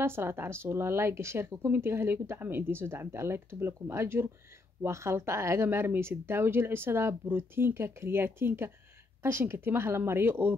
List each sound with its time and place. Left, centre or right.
0.0 s speech: right